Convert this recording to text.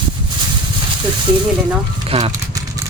จุดสีนี่เลยเนาะ ครับ